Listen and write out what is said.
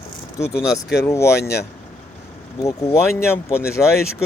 Тут у нас керування блокуванням, понижаєчкою.